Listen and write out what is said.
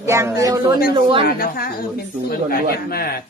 อย่างเดียวล้วนๆ นะคะเออเป็น สูตร เพิ่นก็เฮ็ดมา